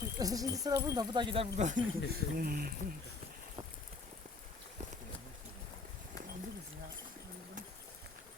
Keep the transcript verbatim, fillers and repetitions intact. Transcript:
Şimdi sıra bunda, bu da gider buradan. İnce misin ya?